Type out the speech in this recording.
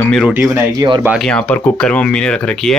Mummy रोटी बनाएगी और बाकी यहाँ पर कुकर में मम्मी ने रख रखी है।